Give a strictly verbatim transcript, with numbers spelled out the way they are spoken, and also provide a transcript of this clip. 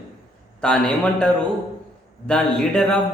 తానేమంటారు, the leader of.